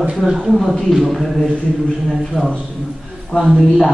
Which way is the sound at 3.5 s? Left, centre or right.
Centre.